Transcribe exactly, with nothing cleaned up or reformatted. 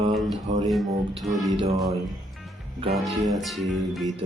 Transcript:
ধরে মুগ্ধ হৃদয় গাঁথিয়াছি গীত।